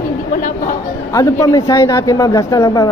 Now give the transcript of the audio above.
Hindi, wala pa ako. Ano pa mensahe natin, ma'am? Last na lang, ma'am.